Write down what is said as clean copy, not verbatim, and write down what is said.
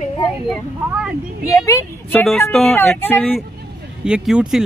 ये भी। सो दोस्तों एक्चुअली ये क्यूट सी।